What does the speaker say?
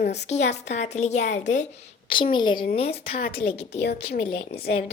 Ki yaz tatili geldi. Kimileriniz tatile gidiyor, kimileriniz evde.